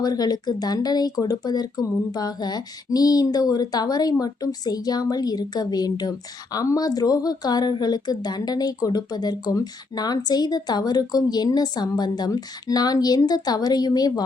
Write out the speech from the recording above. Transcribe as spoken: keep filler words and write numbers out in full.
அவர்களுக்கு தண்டனை கொடுப்பதற்கு முன்பாக நீ இந்த ஒரு தவறை மட்டும் செய்யாமல் இருக்க வேண்டும். அம்மா, துரோகக்காரர்களுக்கு தண்டனை கொடுப்பதற்கும் நான் செய்த தவறுக்கும் என்ன சம்பந்தம்? நான் எந்த தவறையுமே.